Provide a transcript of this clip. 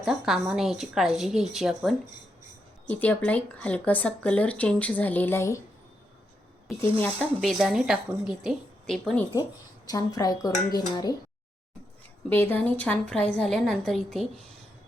आता कामा नये याची काळजी घ्यायची आपण. इथे आपला एक हलकासा कलर चेंज झालेला आहे. इथे मी आता बेदाणे टाकून घेते, ते पण इथे छान फ्राय करून घेणार आहे. बेदाणे छान फ्राय झाल्यानंतर इथे